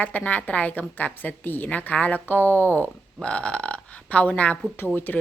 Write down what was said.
รัตนตรัยกำกับสตินะคะ แล้วก็ ภาวนาพุทโธเจริญ